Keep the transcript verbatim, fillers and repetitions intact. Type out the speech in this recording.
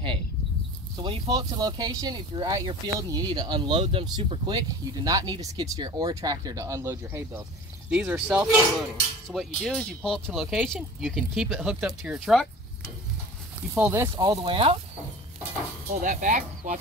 Hay. So when you pull up to location, if you're at your field and you need to unload them super quick, you do not need a skid steer or a tractor to unload your hay bales. These are self-unloading. So what you do is you pull up to location, you can keep it hooked up to your truck. You pull this all the way out, pull that back, watch.